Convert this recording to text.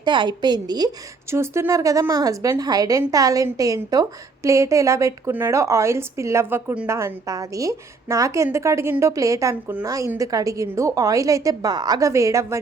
అయిపోయింది. చూస్తున్నారు కదా మా husband hide and talent ఏంటో, ప్లేట్ ఎలా పెట్టుకున్నాడో ఆయిల్ స్పిల్ అవ్వకుండా అంట. అది నాకెందుకు అడిగిండో ప్లేట్ అనుకున్నా, ఇందుకు అడిగిండు. ఆయిల్ అయితే బాగా వేడవ్వ.